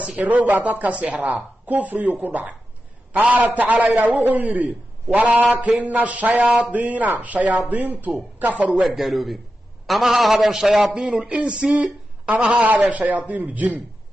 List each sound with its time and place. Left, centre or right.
0.0 s speech: right
8.9 s a man's voice: centre; by 13.8 s right